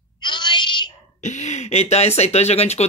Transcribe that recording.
Oi. Então é isso aí, tô jogando de